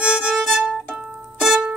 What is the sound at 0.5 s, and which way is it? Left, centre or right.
Music, centre.